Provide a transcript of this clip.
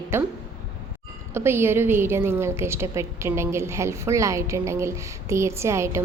കിട്ടും. അപ്പോൾ ഈ ഒരു വീഡിയോ നിങ്ങൾക്ക് ഇഷ്ടപ്പെട്ടിട്ടുണ്ടെങ്കിൽ, ഹെൽപ്ഫുള്ളായിട്ടുണ്ടെങ്കിൽ തീർച്ചയായിട്ടും.